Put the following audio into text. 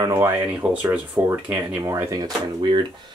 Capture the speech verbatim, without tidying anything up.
Don't know why any holster has a forward cant anymore. I think it's kind of weird.